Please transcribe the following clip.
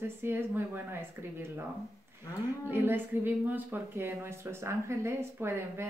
Sí, es muy bueno escribirlo. Y lo escribimos porque nuestros ángeles pueden ver.